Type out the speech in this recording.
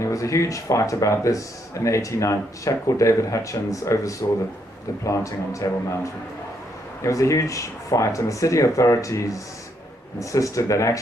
There was a huge fight about this in 89. A chap called David Hutchins oversaw the planting on Table Mountain. There was a huge fight, and the city authorities insisted that